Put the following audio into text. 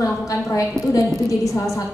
Melakukan proyek itu dan itu jadi salah satu.